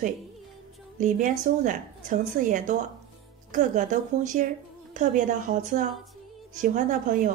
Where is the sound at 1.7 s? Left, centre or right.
Centre.